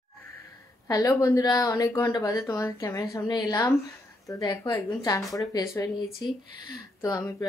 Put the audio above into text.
Hello বন্ধুরা, অনেক ঘন্টা বাদে তোমার ক্যামেরার সামনে এলাম। তো দেখো একদম চান করে ফ্রেশ হয়ে নিয়েছি। তো আমি।